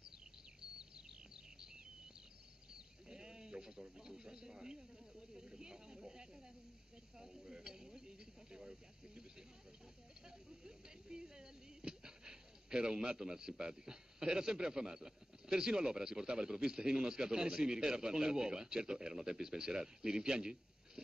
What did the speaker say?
Jo, forstår du, vi tog først fra København i går, og det var jo virkelig besværligt spørgsmål. Era un matto ma simpatico. Era sempre affamato. Persino all'opera si portava le provviste in uno scatolone. Sì, mi ricordo, Era con le uova. Certo, erano tempi spensierati. Li rimpiangi?